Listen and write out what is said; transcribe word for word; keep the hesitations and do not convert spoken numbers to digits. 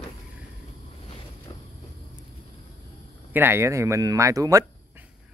Cái này thì mình may túi mít.